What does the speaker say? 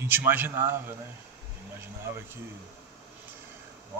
A gente imaginava, né? Imaginava que,